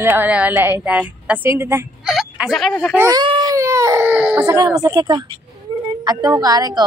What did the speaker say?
Wala, wala, wala. Eh, tara. Tas swing dito. Ah, sakay, sakay. Pasakay, pasakay ko. Agto mo kare ko.